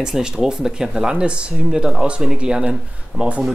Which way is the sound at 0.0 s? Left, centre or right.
Centre.